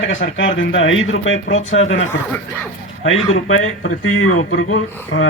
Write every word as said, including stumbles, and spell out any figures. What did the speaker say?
ಸರ್ಕಾರದಿಂದ ಐದು ರೂಪಾಯಿ ಪ್ರೋತ್ಸಾಹಧನ ಕೊಡ್ತಾರೆ. ಐದು ರೂಪಾಯಿ ಪ್ರತಿಯೊಬ್ಬರಿಗೂ.